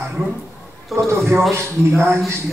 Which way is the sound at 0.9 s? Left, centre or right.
Right.